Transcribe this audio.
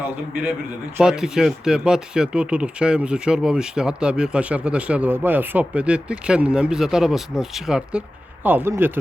Aldım birebir dedin. Batıkent'te oturduk, çayımızı çorbamızı içtik. Hatta birkaç arkadaşlar da var. Bayağı sohbet ettik. Kendinden bizzat arabasından çıkarttık. Aldım getirdim.